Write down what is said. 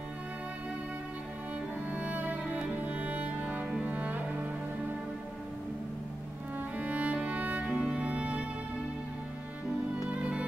(no speech)